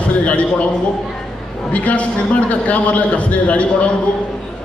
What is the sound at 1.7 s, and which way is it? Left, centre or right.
A man's voice, left.